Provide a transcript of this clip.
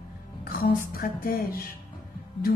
Grand stratège,